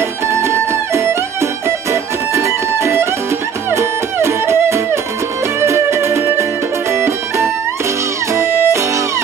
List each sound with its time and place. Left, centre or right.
0.3 s music: right